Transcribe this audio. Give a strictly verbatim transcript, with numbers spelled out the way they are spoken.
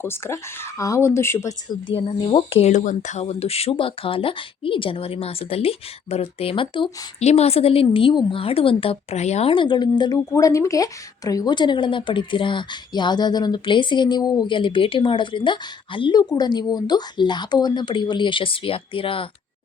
ಆ ಒಂದು ಶುಭ ಸುದ್ದಿಯನ್ನು ನೀವು ಕೇಳುವಂತಹ ಒಂದು ಶುಭ ಕಾಲ ಈ ಜನವರಿ ಮಾಸದಲ್ಲಿ ಬರುತ್ತೆ. ಮತ್ತು ಈ ಮಾಸದಲ್ಲಿ ನೀವು ಮಾಡುವಂಥ ಪ್ರಯಾಣಗಳಿಂದಲೂ ಕೂಡ ನಿಮಗೆ ಪ್ರಯೋಜನಗಳನ್ನು ಪಡಿತೀರಾ. ಯಾವುದಾದರೊಂದು ಪ್ಲೇಸಿಗೆ ನೀವು ಹೋಗಿ ಅಲ್ಲಿ ಭೇಟಿ ಮಾಡೋದ್ರಿಂದ ಅಲ್ಲೂ ಕೂಡ ನೀವು ಒಂದು ಲಾಭವನ್ನು ಪಡೆಯುವಲ್ಲಿ ಯಶಸ್ವಿ ಆಗ್ತೀರಾ.